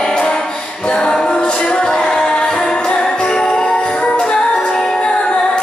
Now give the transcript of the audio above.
너무 좋아. 그 한마디 남아.